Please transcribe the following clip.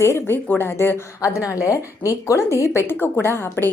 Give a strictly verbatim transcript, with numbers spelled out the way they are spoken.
சேரவே கூடாது, அதனால நீ குழந்தையை பெற்றுக்க கூடா அப்படி.